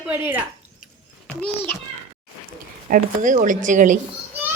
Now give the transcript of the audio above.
അടുത്തത് ഒളിച്ച് കളി.